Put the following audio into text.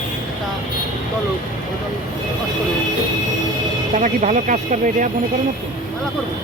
একটা দল হোক, ওই দল পাস করুক। তারা কি ভালো কাজ করবে এটা মনে করেন আপনি? ভালো করবো।